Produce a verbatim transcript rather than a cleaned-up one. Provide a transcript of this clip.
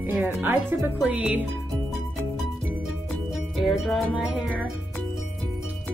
And I typically air dry my hair.